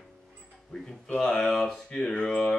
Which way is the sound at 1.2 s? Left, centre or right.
Centre.